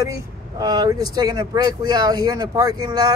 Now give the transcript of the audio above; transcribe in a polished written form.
We're just taking a break. We out here in the parking lot.